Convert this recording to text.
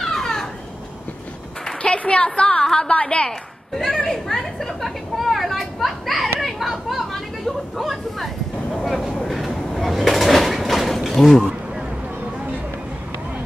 Catch me outside, how about that? Literally ran into the fucking car. Like, fuck that. It ain't my fault, my nigga. You was doing too much. Ooh.